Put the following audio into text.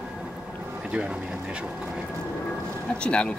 Egy olyan, ami ennél sokkal jobb. Hát csinálunk.